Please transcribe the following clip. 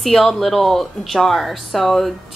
Sealed little jar. So